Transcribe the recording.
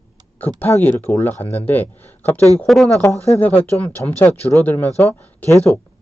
급하게 이렇게 올라갔는데 갑자기 코로나가 확산세가 좀 점차 줄어들면서 계속.